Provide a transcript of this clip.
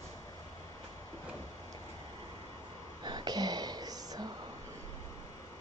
Okay, so.